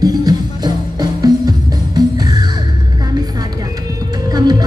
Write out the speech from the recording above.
Kami sadar, kami.